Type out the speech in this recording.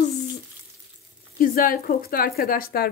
Güzel koktu arkadaşlar.